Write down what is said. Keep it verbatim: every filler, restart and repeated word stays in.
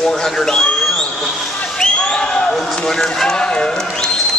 four hundred I M, two hundred flyer.